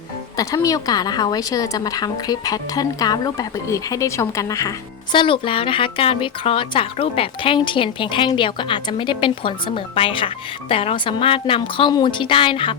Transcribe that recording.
แต่ถ้ามีโอกาสนะคะ ไว้เชอจะมาทำคลิป pattern กราฟรูปแบบอื่นๆให้ได้ชมกันนะคะ สรุปแล้วนะคะ การวิเคราะห์จากรูปแบบแท่งเทียนเพียงแท่งเดียวก็อาจจะไม่ได้เป็นผลเสมอไปค่ะ แต่เราสามารถนำข้อมูลที่ได้นะคะ